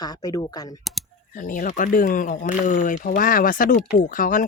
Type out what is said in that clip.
ไปดูกัน อันนี้เราก็ดึงออกมาเลย เพราะว่าวัสดุปลูกเขาค่อน